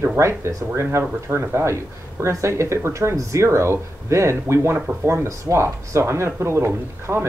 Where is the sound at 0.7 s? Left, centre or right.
Right.